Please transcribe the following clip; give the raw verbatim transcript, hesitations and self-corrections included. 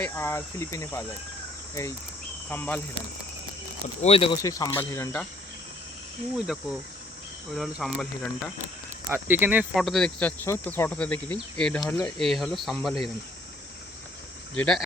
আর ফিলিপিনে পাওয়া যায় এই সাম্বাল হিরণ। আর ওই দেখো সেই সাম্বাল হিরণটা, ওই দেখো, ওইটা হলো সাম্বাল হিরণটা। আর এখানে ফটোতে দেখতে চাচ্ছ তো ফটোতে দেখিয়ে দিই, এটা হলো, এই হলো সাম্বাল হিরণ, যেটা।